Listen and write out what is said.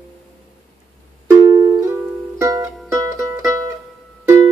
(no speech)